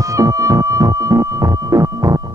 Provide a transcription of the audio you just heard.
(no speech)